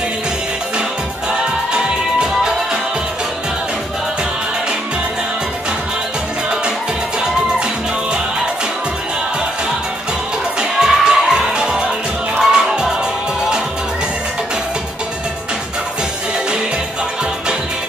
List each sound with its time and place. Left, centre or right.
1.7 s music: centre
10.6 s music: centre